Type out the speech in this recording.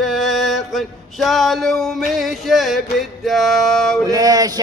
شيخ شال ومشي بالدولة.